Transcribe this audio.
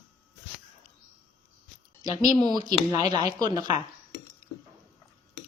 อยากมีหมู่กินหลายๆคนเนาะค่ะ